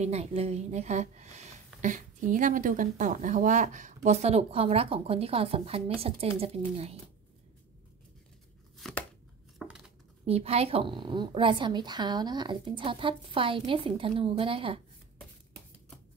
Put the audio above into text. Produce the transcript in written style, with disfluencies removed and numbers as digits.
ไหนเลยนะคะ อ่ะทีนี้เรามาดูกันต่อนะคะว่าบทสรุปความรักของคนที่ความสัมพันธ์ไม่ชัดเจนจะเป็นยังไง มีไพ่ของราชาไม้เท้านะคะอาจจะเป็นชาวธาตุไฟเมษสิงห์ธนูก็ได้ค่ะ